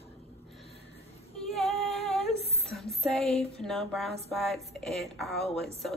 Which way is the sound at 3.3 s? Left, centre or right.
Left.